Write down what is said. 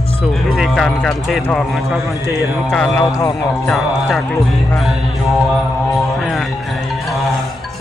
สู่พิธีการการเททองนะครับ มันจะเห็นการเอาทองออกจากหลุมครับ เนี่ย